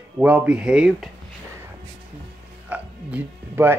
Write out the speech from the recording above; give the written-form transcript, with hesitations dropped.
Well behaved. But